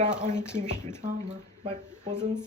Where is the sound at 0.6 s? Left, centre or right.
Centre.